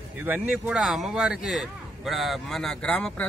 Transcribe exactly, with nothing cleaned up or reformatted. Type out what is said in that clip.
ఇవన్నీ కూడా అమ్మవారికి మన గ్రామ ప్రజ.